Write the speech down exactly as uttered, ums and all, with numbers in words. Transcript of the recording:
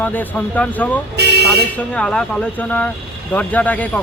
আমাদের সন্তান সম, তাদের সঙ্গে আলাপ আলোচনা দরজাটাকে।